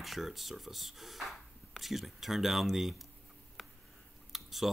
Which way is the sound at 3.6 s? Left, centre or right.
Centre.